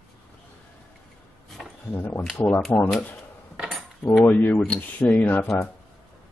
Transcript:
And then that one pull up on it, or you would machine up a